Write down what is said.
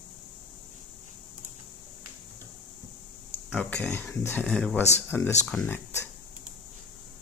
Okay, there was a disconnect.